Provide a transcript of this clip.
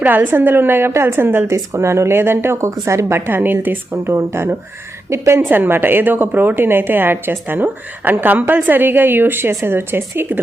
ఇప్పుడు అలసందలు ఉన్నాయి కాబట్టి అలసందలు తీసుకున్నాను, లేదంటే ఒక్కొక్కసారి బఠానీలు తీసుకుంటూ ఉంటాను. డిపెండ్స్ అనమాట. ఏదో ఒక ప్రోటీన్ అయితే యాడ్ చేస్తాను. అండ్ కంపల్సరీగా యూజ్ చేసేది వచ్చేసి